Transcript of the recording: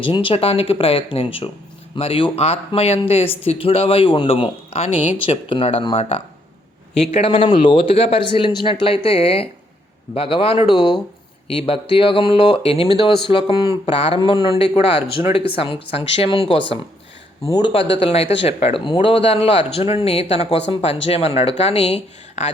త్యజించటానికి ప్రయత్నించు మరియు ఆత్మయందే స్థితుడవై ఉండుము అని చెప్తున్నాడు అనమాట. ఇక్కడ మనం లోతుగా పరిశీలించినట్లయితే భగవానుడు ఈ భక్తి యోగంలో 8వ శ్లోకం ప్రారంభం నుండి కూడా అర్జునుడికి సంక్షేమం కోసం మూడు పద్ధతులను అయితే చెప్పాడు. మూడవ దానిలో అర్జునుడిని తన కోసం పనిచేయమన్నాడు. కానీ